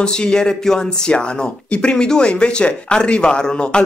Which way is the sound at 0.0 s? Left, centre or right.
Centre.